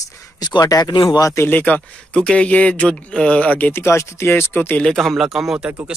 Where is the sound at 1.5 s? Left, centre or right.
Left.